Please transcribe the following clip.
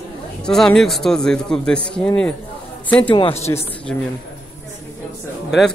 Seus amigos todos aí do Clube da Esquina e 101 artistas de Minas. Em breve.